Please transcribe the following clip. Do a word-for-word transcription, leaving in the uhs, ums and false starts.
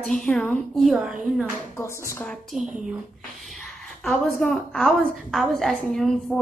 To him. You already know. Go subscribe to him. I was going. I was. I was asking him for.